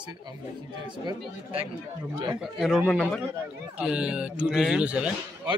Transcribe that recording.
हम लिखेंगे इस पर। Enrollment number? 2207।